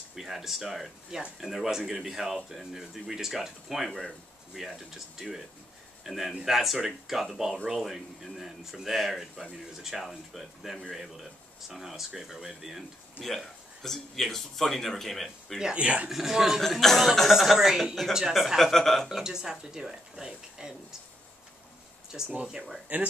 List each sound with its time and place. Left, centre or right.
0.1 s speech: centre
13.2 s speech: centre
15.7 s speech: right
16.1 s speech: centre
16.6 s speech: centre
19.2 s speech: centre
22.1 s speech: centre